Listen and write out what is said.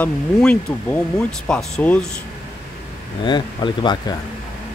Muito bom, muito espaçoso, né? Olha que bacana.